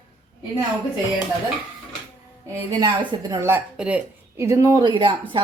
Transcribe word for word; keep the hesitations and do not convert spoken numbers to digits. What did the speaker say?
ഇനി നമുക്ക് ചെയ്യേണ്ടത് ഇതിനാവശ്യത്തിനുള്ള ഒരു ഇരുന്നൂറ് ഗ്രാം.